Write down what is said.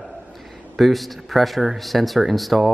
Boost pressure sensor install.